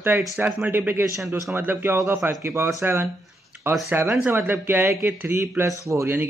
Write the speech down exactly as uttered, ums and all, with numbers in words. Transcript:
है it's self multiplication, तो उसका मतलब क्या होगा, फाइव की पावर सेवन, और सेवन से मतलब क्या है कि three plus four यानी।